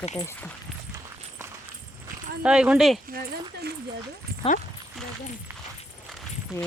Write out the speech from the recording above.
పెట్టేస్తాం. ಓಯ್ ಗುಂಡಿ. ಗಗನ್ ತಂದಿದ್ಯಾ ಅದು? ಹಾಂ. ಗಗನ್.